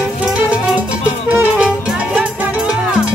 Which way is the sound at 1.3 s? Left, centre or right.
Centre.